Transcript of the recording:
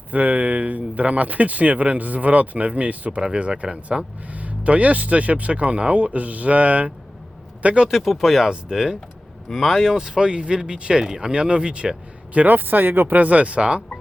dramatycznie wręcz zwrotne, w miejscu prawie zakręca, to jeszcze się przekonał, że tego typu pojazdy mają swoich wielbicieli, a mianowicie kierowca jego prezesa.